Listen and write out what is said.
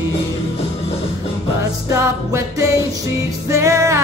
Bus stop waiting, she's there.